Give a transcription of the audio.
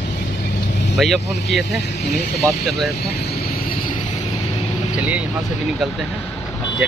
भैया फ़ोन किए थे, उन्हीं से बात कर रहे थे। चलिए यहाँ से भी निकलते हैं। अब।